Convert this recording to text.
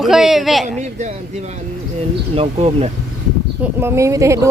เคยแวะ มีแต่อันที่ว่าอันหนองโกมเนี่ย บ่มี มีแต่เฮ็ด